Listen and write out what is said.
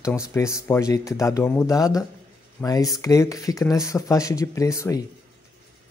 Então os preços podem ter dado uma mudada, mas creio que fica nessa faixa de preço aí.